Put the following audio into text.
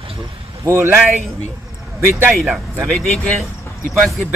Volaille, Oui. Bétail là. Ça veut dire que tu penses que.